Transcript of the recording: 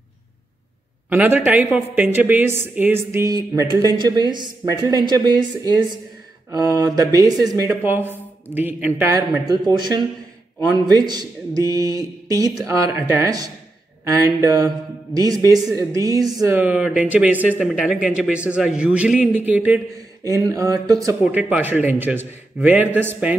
Another type of denture base is the metal denture base. Metal denture base is the base is made up of the entire metal portion on which the teeth are attached, and these denture bases, the metallic denture bases, are usually indicated in tooth supported partial dentures where the span